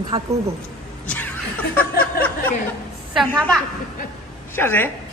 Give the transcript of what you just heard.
他哥哥。对，像他爸。像谁？